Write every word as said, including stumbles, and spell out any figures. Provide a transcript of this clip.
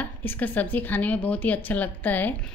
इसका सब्जी खाने में बहुत ही अच्छा लगता है।